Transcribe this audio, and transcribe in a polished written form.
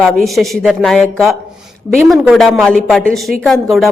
Shashidhar Nayak, Bhimanagouda Mali Patil, Srikanth Gowda.